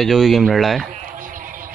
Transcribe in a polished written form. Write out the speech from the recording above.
जो भी गेम लड़ रहा है।